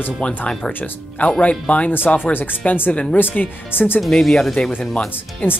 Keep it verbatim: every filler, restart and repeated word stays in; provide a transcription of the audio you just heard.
It's a one-time purchase. Outright buying the software is expensive and risky since it may be out of date within months. Instead,